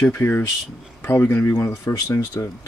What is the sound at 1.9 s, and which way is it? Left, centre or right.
Speech, left.